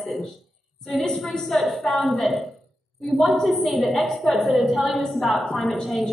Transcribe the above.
So this research found that we want to see that experts that are telling us about climate change.